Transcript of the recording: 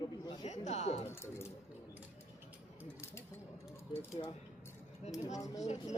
Pamiętam.